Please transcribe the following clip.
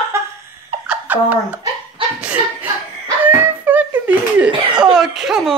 Fine. You fucking idiot. Oh, come on.